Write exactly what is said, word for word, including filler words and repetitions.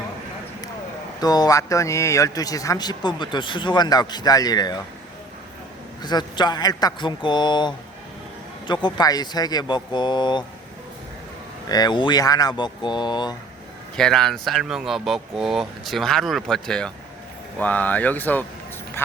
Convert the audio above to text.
또 왔더니 열두 시 삼십 분부터 수속한다고 기다리래요. 그래서 쫄딱 굶고 초코파이 세 개 먹고, 예, 오이 하나 먹고 계란 삶은 거 먹고 지금 하루를 버텨요. 와, 여기서.